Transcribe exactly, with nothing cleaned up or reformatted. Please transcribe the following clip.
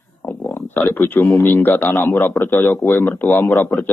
Allah. Misalnya bojomu minggat, anakmu ora percaya kowe, mertuamu ora percaya.